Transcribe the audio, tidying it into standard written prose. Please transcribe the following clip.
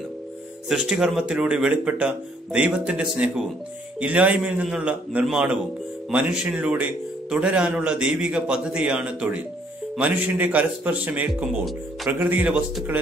സൃഷ്ടികർമ്മത്തിലൂടെ വെളിപ്പെട്ട ദൈവത്തിന്റെ സ്നേഹവും ഇല്ലായ്മയിൽ നിന്നുള്ള നിർമ്മാണവും മനുഷ്യനിലൂടെ തുടരാനുള്ള ദൈവിക പദ്ധതിയാണ് തൊഴിൽ. മനുഷ്യന്റെ കരസ്പർശമേൽക്കുമ്പോൾ പ്രകൃതിയിലെ വസ്തുക്കളെ.